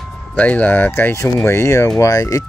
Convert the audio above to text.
Đây là cây sung Mỹ White.